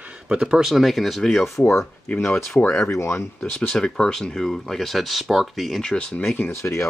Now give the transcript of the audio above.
But the person I'm making this video for, even though it's for everyone, the specific person who, like I said, sparked the interest in making this video,